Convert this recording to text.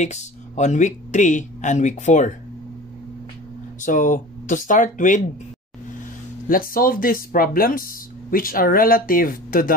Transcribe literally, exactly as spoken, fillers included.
On week three and week four. So to start with, let's solve these problems which are relative to the